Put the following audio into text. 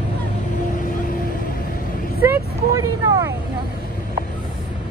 6:49.